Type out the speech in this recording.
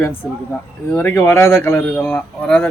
Silk தான். இது வரைக்கும் வராத கலர், இதெல்லாம் வராத.